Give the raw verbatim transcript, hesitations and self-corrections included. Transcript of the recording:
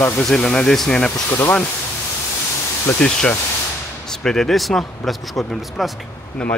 Zrak vozila na desni je nepoškodovan. Platišče spredaj desno, brez poškodb in brez prask. Na.